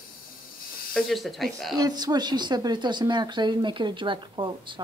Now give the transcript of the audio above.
It was just a typo. It's what she said, but it doesn't matter because I didn't make it a direct quote, so.